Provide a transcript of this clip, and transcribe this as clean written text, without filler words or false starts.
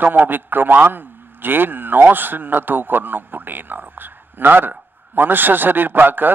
विक्रमान जे न शृण्वतो कर्णपुटे नरक। नर मनुष्य शरीर पाकर।